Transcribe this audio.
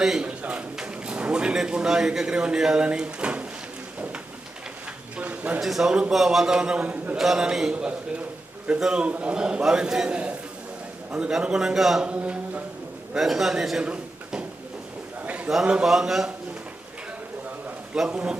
పోటీ లేకుండా ఏకగ్రీవం చేయాలని, మంచి సౌహృద్భావ వాతావరణం ఉంచాలని పెద్దలు భావించి అందుకు అనుగుణంగా ప్రయత్నాలు చేసిండ్రు. దానిలో భాగంగా క్లబ్.